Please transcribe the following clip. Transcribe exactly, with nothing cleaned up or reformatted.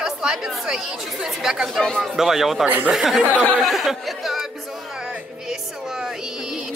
Расслабиться и чувствовать себя как дома. Давай, я вот так буду. Это безумно весело и.